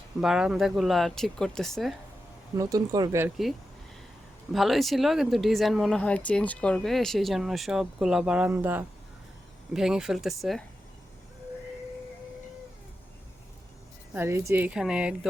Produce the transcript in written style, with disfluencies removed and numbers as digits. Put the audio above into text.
বারান্দাগুলা ঠিক করতেছে, নতুন করবে আর কি। ভালোই ছিল, কিন্তু ডিজাইন মনে হয় চেঞ্জ করবে, সেই জন্য সবগুলা বারান্দা ভেঙে ফেলতেছে। আর এই যে এখানে একদম।